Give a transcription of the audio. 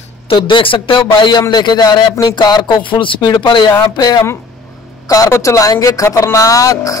तो देख सकते हो भाई, हम लेके जा रहे हैं अपनी कार को फुल स्पीड पर। यहाँ पे हम कार को चलाएंगे खतरनाक।